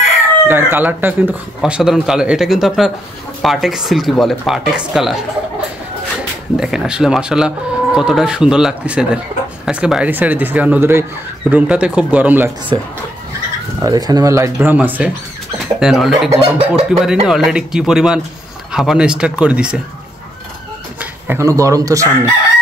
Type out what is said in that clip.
গায়ের কালারটা কিন্তু অসাধারণ কালার। এটা কিন্তু আপনার পাটেক্স সিল্কি বলে, পাটেক্স কালার। দেখেন আসলে মাশাআল্লাহ কতটা সুন্দর লাগতেছে এদের। আজকে বাইরে সাইডে দিচ্ছি কারণ ওদের ওই রুমটাতে খুব গরম লাগতেছে। আর এখানে আমার লাইট ব্রাহ্ম আছে, দেন অলরেডি গরম পড়তে পারিনি, অলরেডি কী পরিমাণ হাঁপানো স্টার্ট করে দিছে। এখনও গরম তো সামনে।